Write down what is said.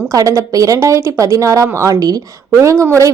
கடந்த 2016ஆம் ஆண்டில் ஒழுங்குமுறை.